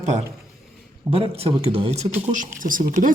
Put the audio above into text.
Тепер беремо, це викидається також, це все викидається.